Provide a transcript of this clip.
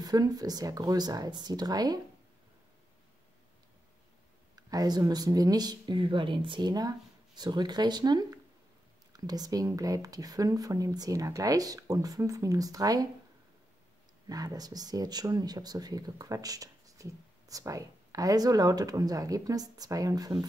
5 ist ja größer als die 3. Also müssen wir nicht über den Zehner zurückrechnen. Und deswegen bleibt die 5 von dem Zehner gleich und 5 minus 3, na, das wisst ihr jetzt schon, ich habe so viel gequatscht, ist die 2. Also lautet unser Ergebnis 52.